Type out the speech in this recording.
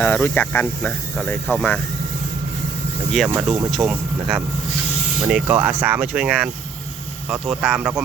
รู้จักกันนะก็เลยเข้ามา เยี่ยมมาดูมาชมนะครับ วันนี้ก็อาสามาช่วยงาน เขาโทรตามเราก็